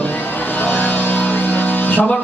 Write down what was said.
সবার।